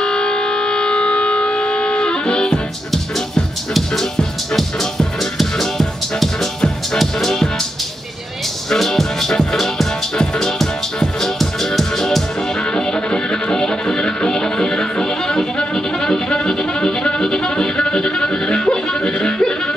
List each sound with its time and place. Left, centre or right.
0.0 s civil defense siren: left
2.9 s music: centre
8.6 s music: centre
12.7 s music: left